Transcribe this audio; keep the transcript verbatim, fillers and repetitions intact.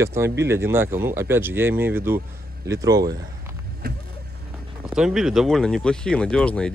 Автомобили одинаковые. Ну, опять же, я имею в виду литровые. Автомобили довольно неплохие, надежные.